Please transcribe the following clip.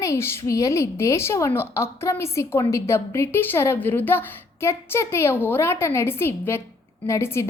ಇಸ್ವಿಯಲ್ಲಿ ದೇಶವನ್ನು ಆಕ್ರಮಿಸಿಕೊಂಡಿದ್ದ ಬ್ರಿಟಿಷರ ವಿರುದ್ಧ ಕೆಚ್ಚೆದೆಯ ಹೋರಾಟ ನಡೆಸಿದ.